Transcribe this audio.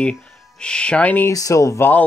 Shiny Silvally.